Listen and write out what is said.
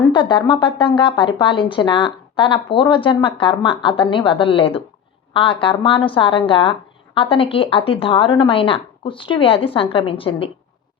అంత ధర్మబద్ధంగా పరిపాలించిన తన పూర్వజన్మ కర్మ అతన్ని వదలలేదు. ఆ కర్మానుసారంగా అతనికి అతి దారుణమైన కుష్ఠువ్యాధి సంక్రమించింది.